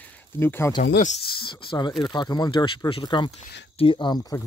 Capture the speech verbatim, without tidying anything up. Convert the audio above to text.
The new countdown lists start at eight o'clock in the morning, Derek Shapiro Show dot com. D, um, click.